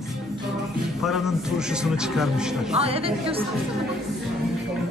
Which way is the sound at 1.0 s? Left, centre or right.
Centre.